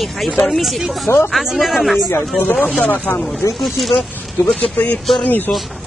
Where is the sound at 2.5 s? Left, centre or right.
Left.